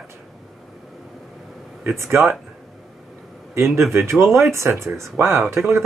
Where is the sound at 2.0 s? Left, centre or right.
Right.